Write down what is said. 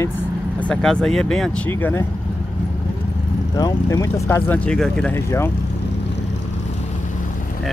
Essa casa aí é bem antiga, né? Então, tem muitas casas antigas aqui da região.